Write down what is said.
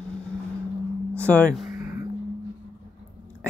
So